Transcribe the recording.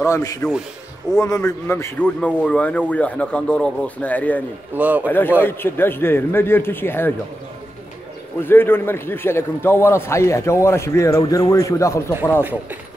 راه مشدود، هو ما مشدود ما والو. أنا وياه حنا كندورو بروسنا عريانين. الله أكبر. علاش غيتشد؟ اش داير؟ ما داير حتى شي حاجة. وزيدون ما نكذبش عليكم، تا هو راه صحيح، تا هو راه شبيره ودرويش وداخل سوق راسو.